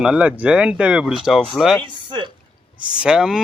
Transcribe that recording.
நல்லா ஜெயண்டாவே பிடிச்சிட்டாப்புல. செம்ம.